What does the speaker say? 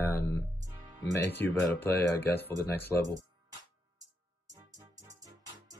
And make you a better player, I guess, for the next level.